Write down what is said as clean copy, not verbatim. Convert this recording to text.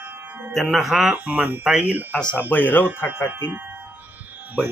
त्यांना हा म्हणता येईल असा भैरव थाटातील.